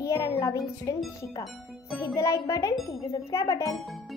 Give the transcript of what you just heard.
Dear and loving student Shikha. So hit the like button, click the subscribe button.